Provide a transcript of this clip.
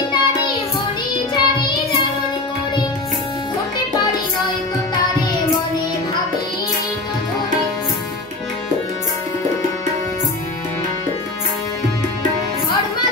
তারে মরি জানি লালন করি, ধরতে পারি নয়তো তারে মনে ভাবি তো ধরি।